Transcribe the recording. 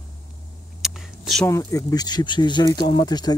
Trzon, jakbyście się przyjrzeli, to on ma też te